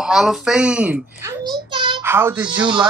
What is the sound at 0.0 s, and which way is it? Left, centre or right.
A child's voice, centre.